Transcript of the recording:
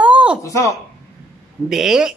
Suso. Hindi.